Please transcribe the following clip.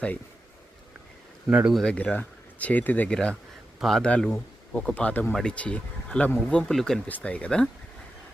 నడుము దగ్గర, చేతి దగ్గర, పాదాలు ఒక పాదం మడిచి అలా మువ్వంపులు కనిపిస్తాయి కదా.